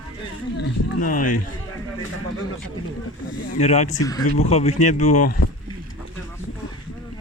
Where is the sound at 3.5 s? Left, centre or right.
Centre.